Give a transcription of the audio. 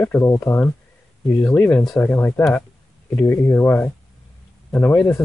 Shifter the whole time, you just leave it in second like that. You can do it either way. And the way this